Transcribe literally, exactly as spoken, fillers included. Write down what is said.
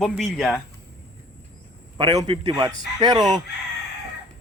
Bombilya, parehong fifty watts, pero